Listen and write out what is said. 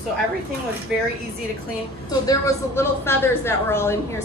So everything was very easy to clean. So there was the little feathers that were all in here.